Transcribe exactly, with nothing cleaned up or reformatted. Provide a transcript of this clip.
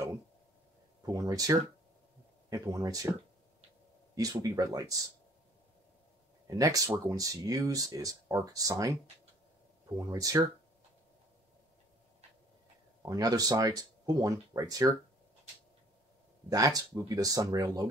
Put one right here, and put one right here. These will be red lights. And next we're going to use is arc sign. Put one right here. On the other side, put one right here. That will be the SunRail logo.